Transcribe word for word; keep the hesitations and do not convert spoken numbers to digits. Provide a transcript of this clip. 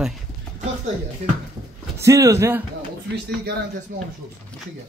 Qirqtaga aka. Серьезно? Ha, o'ttiz beshtaga garantiyasini olish olsin. O'sha gap.